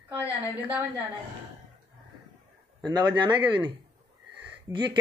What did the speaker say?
कहाँ जाना है? वृंदावन जाना है। वृंदावन जाना है क्या भी नहीं? ये।